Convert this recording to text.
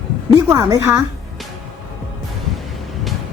ดีกว่าไหมคะ